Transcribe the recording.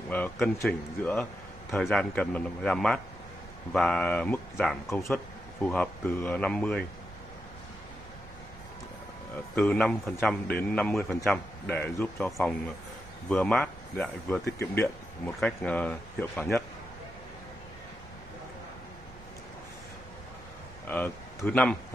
Cân chỉnh giữa thời gian cần làm mát và mức giảm công suất phù hợp từ 5% đến 50% để giúp cho phòng vừa mát lại vừa tiết kiệm điện một cách hiệu quả nhất. Thứ năm.